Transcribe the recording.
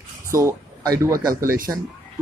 So I do a calculation.